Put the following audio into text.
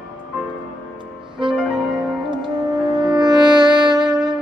(no speech)